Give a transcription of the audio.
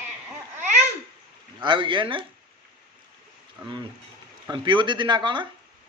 ଆଉ ଇଏ ନା ପିଉ ଦିଦି ନା କ'ଣ?